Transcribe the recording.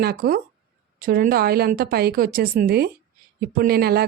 నాకు చూడండి, ఆయిల్ అంతా పైకి వచ్చేసింది. ఇప్పుడు నేను ఎలా